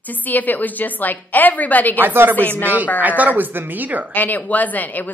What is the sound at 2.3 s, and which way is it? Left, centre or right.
Speech, left.